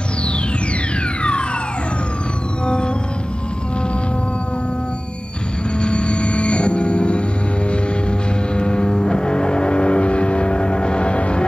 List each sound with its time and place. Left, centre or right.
2.6 s music: left
5.8 s music: left
8.5 s vehicle: left